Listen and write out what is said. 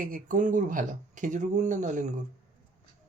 কোন গুড় ভালো, খেজুর গুড় না নলেন গুড়?